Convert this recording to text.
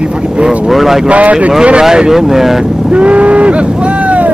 We're like right in there.